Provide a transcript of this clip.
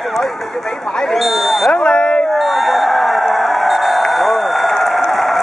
響你。好。